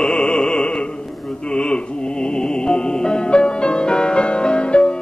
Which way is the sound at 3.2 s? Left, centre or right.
Left.